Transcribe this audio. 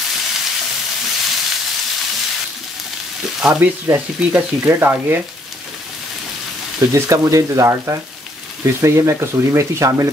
तो अब इस रेसिपी का सीक्रेट आ गया है, तो जिसका मुझे इंतज़ार था। तो इसमें ये मैं कसूरी मेथी शामिल।